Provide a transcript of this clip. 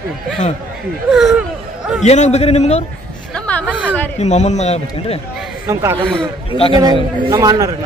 ಹಾಂ, ಏನಾಗ್ಬೇಕ್ರಿ ನಿಮ್ಗೆ ಅವ್ರು? ನಮ್ಮ ಮಾಮನ ಮಗ ರೀ. ನಿಮ್ಮ ಮಾಮನ ಮಗ ಆಗ್ಬೇಕೇನ್ರಿ? ನಮ್ಮ ಕಾಕನ ಮಗ. ಕಾಕನ ಮಗ. ನಮ್ಮ ಅಣ್ಣ ರೀ.